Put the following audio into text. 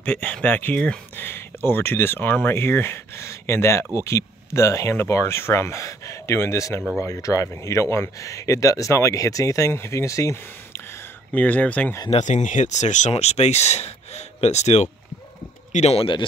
It back here over to this arm right here, and that will keep the handlebars from doing this number while you're driving. You don't want it. It's not like it hits anything. If you can see mirrors and everything, nothing hits. There's so much space, but still, you don't want that to